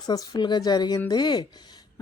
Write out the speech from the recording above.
సక్సెస్ఫుల్గా జరిగింది.